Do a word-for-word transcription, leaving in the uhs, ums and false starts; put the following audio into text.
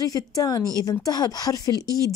الثاني إذا انتهى بحرف ال E.